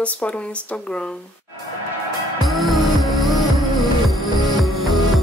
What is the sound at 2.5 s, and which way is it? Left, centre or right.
Music, centre.